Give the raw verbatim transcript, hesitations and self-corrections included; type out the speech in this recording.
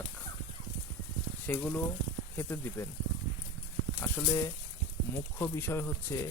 সেগুলো খেতে দিবেন। আসলে মুখ্য বিষয় হচ্ছে।